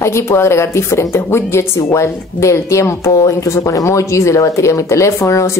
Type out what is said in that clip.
Aquí puedo agregar diferentes widgets igual del tiempo, incluso con emojis de la batería de mi teléfono. Si